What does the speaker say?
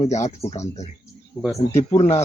8 फूट अंतर आहे. आणि ते पूर्ण.